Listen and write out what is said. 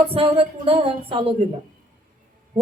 10,000 ಕೂಡ ಸಾಲೋದಿಲ್ಲ.